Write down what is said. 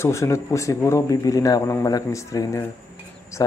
Susunod po siguro bibili na ako ng malaking strainer.